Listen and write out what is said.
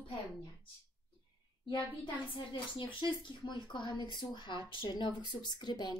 Uzupełniać. Ja witam serdecznie wszystkich moich kochanych słuchaczy, nowych subskrybentów.